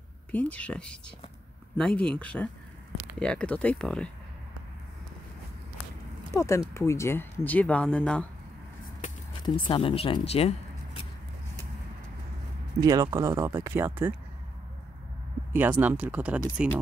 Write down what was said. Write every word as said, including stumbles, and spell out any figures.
Pięć, sześć. Największe jak do tej pory. Potem pójdzie dziewanna w tym samym rzędzie. Wielokolorowe kwiaty. Ja znam tylko tradycyjną.